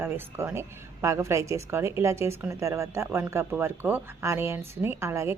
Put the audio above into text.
వేసుకొని బాగా ఫ్రై చేసుకోవాలి. ఇలా చేసుకున్న తర్వాత 1 కప్ వరకు ఆనియన్స్ని అలాగే.